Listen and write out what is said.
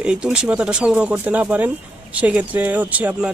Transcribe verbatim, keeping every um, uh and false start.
এই তুলসী পাতাটা সংগ্রহ করতে না পারেন, সেক্ষেত্রে হচ্ছে আপনার।